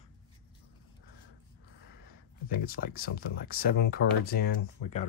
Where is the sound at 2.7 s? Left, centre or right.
Left.